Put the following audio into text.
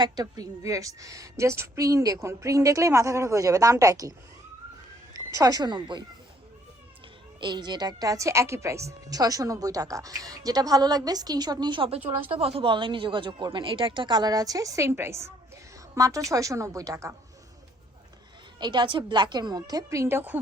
একটা print viewers, just print দেখুন, print দেখলেই মাথা খারাপ হয়ে যাবে। দামটা একই, 690। এই যেটা একটা আছে, একই প্রাইস, 690 টাকা। যেটা ভালো লাগবে স্ক্রিনশট নিয়ে শপে চলে আসতে হবে অথবা অনলাইনে যোগাযোগ করবেন। এটা একটা কালার আছে, সেম প্রাইস, মাত্র 690 টাকা। এটা আছে ব্ল্যাকের মধ্যে, প্রিন্টটা খুব।